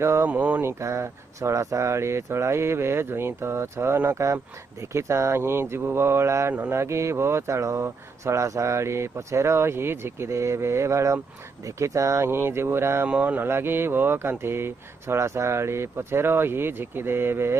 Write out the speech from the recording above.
ମୁନିକା, ଶଳାଶାଳୀ ଚଳାଇବେ ଜୋଇଁତ ଛନକା। ଦେଖି ଚାହିଁ ଯିବୁ ବଳା ନ ନାଗିବ ଚାଳ, ଶଳାଶାଳୀ ପଛେ ରହି ଝିକି ଦେବେ ବାଳ। ଦେଖି ଚାହିଁ ଯିବୁ ରାମ ନ ଲାଗିବ କାନ୍ଥି, ଶଳାଶାଳୀ ପଛେ ରହି ଝିକି ଦେବେ।